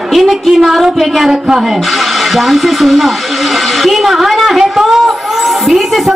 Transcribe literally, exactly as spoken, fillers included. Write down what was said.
इन किनारों पे क्या रखा है, ध्यान से सुनना कि नहाना है तो बीच।